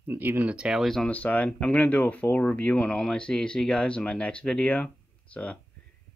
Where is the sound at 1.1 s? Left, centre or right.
Left.